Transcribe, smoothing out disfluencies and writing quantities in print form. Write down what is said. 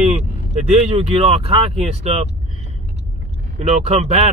And then you'll get all cocky and stuff. You know, come battle.